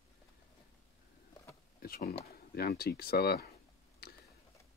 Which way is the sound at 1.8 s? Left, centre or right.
Left.